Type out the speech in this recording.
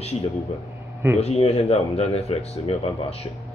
戏的部分，游戏因为现在我们在 Netflix 没有办法选。